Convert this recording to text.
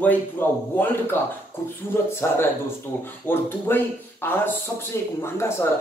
Dubai पूरा world का खूबसूरत शहर है दोस्तों, और दुबई आज सबसे एक महंगा शहर।